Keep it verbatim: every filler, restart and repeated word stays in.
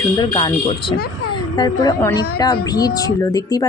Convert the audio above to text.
সুন্দর গান করছে। তারপরে অনেকটা ভিড় ছিল, দেখতেই।